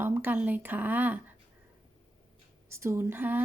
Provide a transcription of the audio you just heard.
อมกันเลยค่ะ 05